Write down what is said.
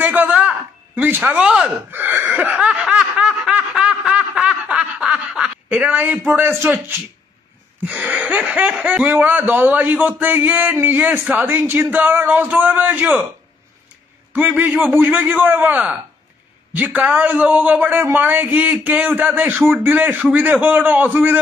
এই কথা? তুমি ছাগল? এটা নাকি প্রোটেস্ট হচ্ছে। তুমি ওরা দলবাজি করতে গিয়ে নিজের স্বাধীন চিন্তা ভাবনা নষ্ট করে ফেলেছো। তুমি বুঝবে কি করে পাড়া যে কার লোককপাটের মানে কি, কেউ তাতে সুট দিলে সুবিধে হলো না অসুবিধে।